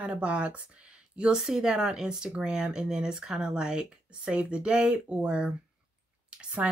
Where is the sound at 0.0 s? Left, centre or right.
Centre.